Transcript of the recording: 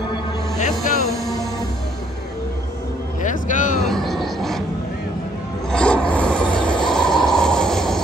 Let's go. Let's go.